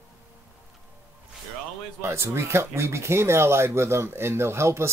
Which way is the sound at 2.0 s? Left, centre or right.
Right.